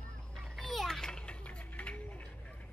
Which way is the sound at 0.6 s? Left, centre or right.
Centre.